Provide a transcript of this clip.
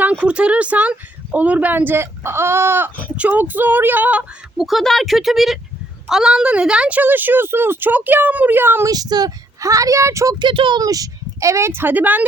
Kurtarırsan olur bence. Aa, çok zor ya. Bu kadar kötü bir alanda neden çalışıyorsunuz? Çok yağmur yağmıştı. Her yer çok kötü olmuş. Evet, hadi ben de.